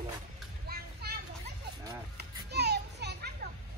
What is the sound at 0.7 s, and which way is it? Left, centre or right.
Children playing, right.